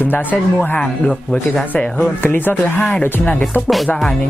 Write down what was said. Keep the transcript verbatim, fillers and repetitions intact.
Chúng ta sẽ mua hàng được với cái giá rẻ hơn. Cái lý do thứ hai đó chính là cái tốc độ giao hàng nhanh.